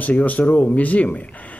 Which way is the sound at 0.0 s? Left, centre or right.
Left.